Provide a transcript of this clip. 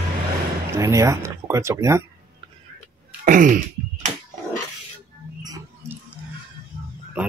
Nah ini ya, terbuka joknya. Nah,